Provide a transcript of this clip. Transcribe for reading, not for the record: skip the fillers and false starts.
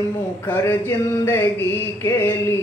मुखर जिंदगी के लिए।